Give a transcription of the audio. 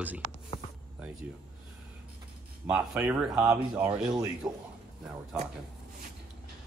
Thank you. My favorite hobbies are illegal. Now we're talking.